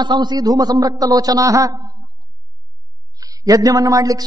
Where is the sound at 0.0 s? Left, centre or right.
Right.